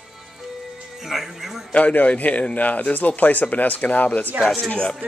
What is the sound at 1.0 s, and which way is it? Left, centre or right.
Music, centre.